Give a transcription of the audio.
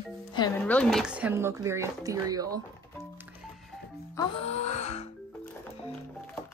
him and really makes him look very ethereal. Oh.